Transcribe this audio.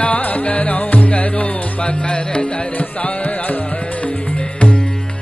गरौ रूप कर दरसावे।